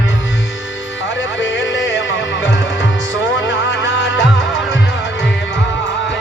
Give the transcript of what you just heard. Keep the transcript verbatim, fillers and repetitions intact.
અરે પેલે મંગલ સોનાના દાન.